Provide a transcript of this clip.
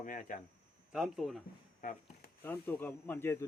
แม่อาจารย์ สามตัวน่ะ ครับ สามตัวก็มั่นใจตัว